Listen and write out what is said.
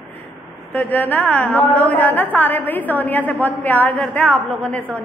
तो जो है ना हम लोग जो है ना सारे भाई सोनिया से बहुत प्यार करते हैं। आप लोगों ने सोनिया।